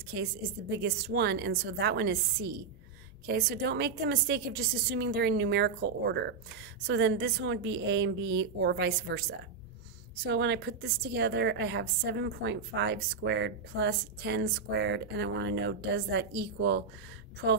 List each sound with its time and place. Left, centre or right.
0.0 s a woman's voice: right
10.2 s a woman's voice: right